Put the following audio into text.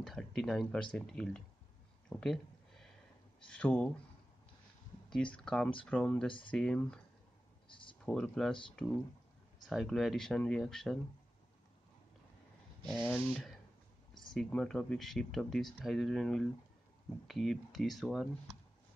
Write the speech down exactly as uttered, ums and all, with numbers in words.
thirty-nine percent yield. Okay, so this comes from the same four plus two cycloaddition reaction, and sigmatropic shift of this hydrogen will give this one.